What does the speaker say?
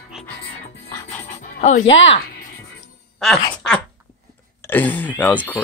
Oh yeah! That was